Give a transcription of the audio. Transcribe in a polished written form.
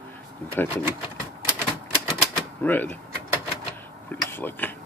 You can type in red. Pretty slick.